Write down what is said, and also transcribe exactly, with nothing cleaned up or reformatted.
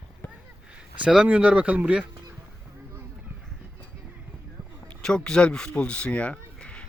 Selam gönder bakalım buraya. Çok güzel bir futbolcusun ya.